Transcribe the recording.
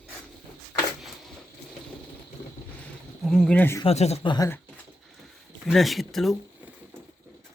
Bugün güneş batırdık bak hele. Güneş gitti lo.